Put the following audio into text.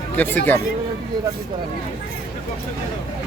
Capsicum.